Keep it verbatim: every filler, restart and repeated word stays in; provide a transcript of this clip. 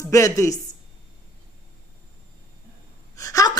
Bear this? How